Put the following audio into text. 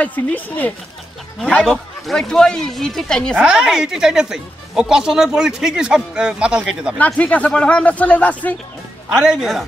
চিনিস নে? ওই তুই ইটি টাইনিছে। হ্যাঁ, ইটি টাইনেছে। ও কসনের পড়লে ঠিকই সব মাতাল কেটে যাবে। না ঠিক আছে বড় ভাই, আমরা চলে যাচ্ছি। আরে মেয়েরা।